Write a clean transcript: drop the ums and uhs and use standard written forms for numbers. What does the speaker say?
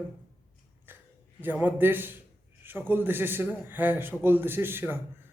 যে আমার দেশ সকল দেশের সেরা, হ্যাঁ, সকল দেশের সেরা।